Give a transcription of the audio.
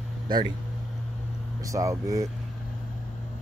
Dirty. It's all good.